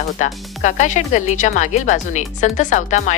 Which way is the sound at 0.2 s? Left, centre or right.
Left.